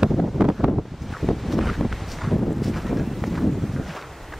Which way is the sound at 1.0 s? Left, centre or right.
Centre.